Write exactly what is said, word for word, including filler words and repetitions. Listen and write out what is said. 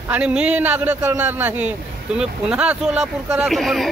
आणि मीही नागडं करणार नाही. तुम्ही पुन्हा सोलापूरकरासमोर.